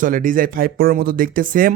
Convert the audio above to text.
চলে। DJI 5 প্রোর মতো দেখতে সেম।